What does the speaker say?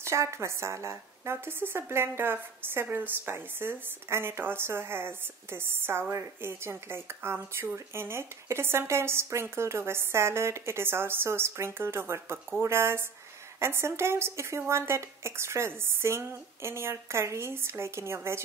Chaat masala. Now this is a blend of several spices and it also has this sour agent like amchur in it. It is sometimes sprinkled over salad. It is also sprinkled over pakoras. And sometimes if you want that extra zing in your curries, like in your veg